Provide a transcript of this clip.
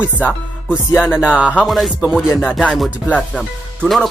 Kuhusiana na Harmonize pamoja na Diamond Platnumz. Tunaona.